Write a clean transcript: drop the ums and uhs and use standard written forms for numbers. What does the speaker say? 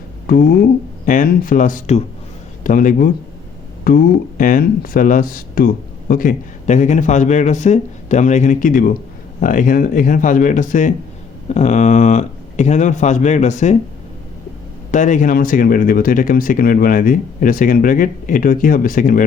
2n plus 2। তো আমরা লিখবো 2n plus 2। ওকে, দেখো এখানে ফার্স্ট ব্র্যাকেট আছে, তো আমরা এখানে কি দিব? এখানে ফার্স্ট ব্র্যাকেট আছে, এখানে যেমন ফার্স্ট ব্র্যাকেট আছে, তাহলে এখানে আমরা সেকেন্ড ব্র্যাকেট দিব। তো এটাকে আমি সেকেন্ড ব্র্যাকেট বানিয়ে দিই, এটা সেকেন্ড ব্র্যাকেট, এটাও কি হবে? Second bracket.